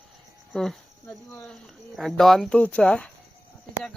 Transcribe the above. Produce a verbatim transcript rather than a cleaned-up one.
हम्म. डॉन तूच हा. तिच्या.